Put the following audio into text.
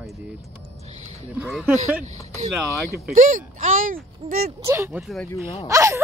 Sorry, dude. Did it break? No, I can fix that. What did I do wrong?